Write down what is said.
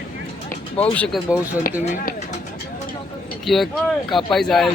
पाहू शकत भाऊ पण तुम्ही, केक कापायचा आहे.